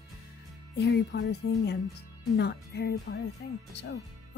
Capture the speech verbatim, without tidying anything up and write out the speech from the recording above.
the Harry Potter thing and not Harry Potter thing. So.